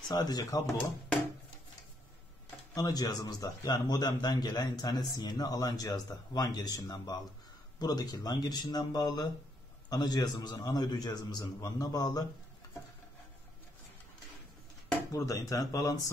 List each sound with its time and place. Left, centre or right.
0.1 s a man's voice: left
2.7 s a man's voice: left
15.0 s a man's voice: left